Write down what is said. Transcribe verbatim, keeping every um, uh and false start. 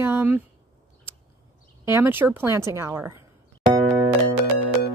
Um, amateur planting hour.